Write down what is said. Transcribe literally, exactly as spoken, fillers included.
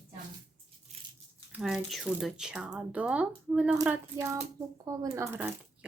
Чудо чадо, виноград яблуко, виноград.